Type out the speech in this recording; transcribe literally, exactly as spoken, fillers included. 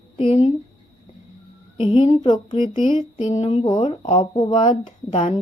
তিন, হীন প্রকৃতির তিন নম্বর অপবাদ দান।